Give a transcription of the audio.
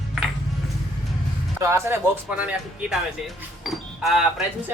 તો આ છે ને બોક્સ પાનાની આખી કીટ આવે છે. આ પ્રાઇસ શું છે?